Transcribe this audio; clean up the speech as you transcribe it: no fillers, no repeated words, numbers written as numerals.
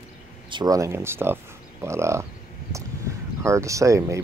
It's running and stuff, but hard to say.